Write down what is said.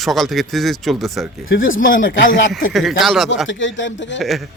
সকাল থেকে থিসিস চলতেছে আর কি। থিসিস মানে না, কাল রাত থেকে। কাল রাত। থেকে এই টাইম থেকে।